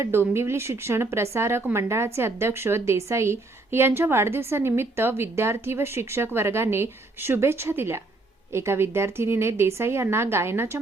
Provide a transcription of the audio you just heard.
डोंबिवली शिक्षण प्रसारक मंडळाचे अध्यक्ष देसाई यांच्या वाढदिवसानिमित्त विद्यार्थी व शिक्षक वर्गाने शुभेच्छा दिल्या. एका विद्यार्थिनीने देसाई यांना गायनाच्या.